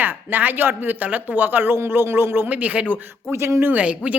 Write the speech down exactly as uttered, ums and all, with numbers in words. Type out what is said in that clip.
นะคะยอดวิวแต่ละตัวก็ลงลงลงลงไม่มีใครดู กูยังเหนื่อยกูยัง